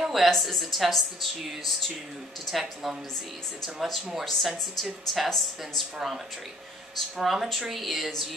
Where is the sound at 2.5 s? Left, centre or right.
Centre.